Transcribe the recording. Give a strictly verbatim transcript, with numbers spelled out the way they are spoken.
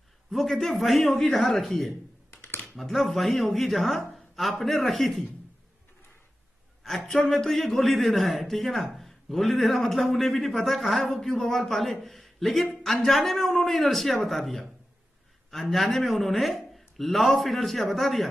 वो कहते हैं वही होगी जहां रखी है, मतलब वही होगी जहां आपने रखी थी। एक्चुअल में तो ये गोली देना है, ठीक है ना, गोली देना मतलब उन्हें भी नहीं पता कहां है, वो क्यों बवाल पाले, लेकिन अनजाने में उन्होंने इनर्शिया बता दिया, अनजाने में उन्होंने law of inertia बता दिया।